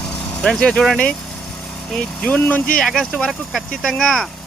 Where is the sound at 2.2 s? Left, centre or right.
Left.